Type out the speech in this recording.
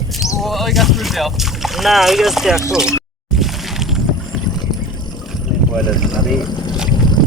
ওই গাছ তুলে দাও। না, ওই গাছ দেখো। আরে।